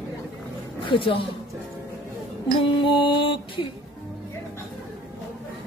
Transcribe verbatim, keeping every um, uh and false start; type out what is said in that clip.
그저 묵묵히.